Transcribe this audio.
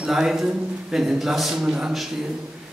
Leiden, wenn Entlassungen anstehen.